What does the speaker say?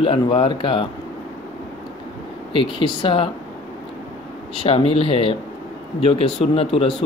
अनवार का एक हिस्सा शामिल है जो कि सुन्नत रसूल।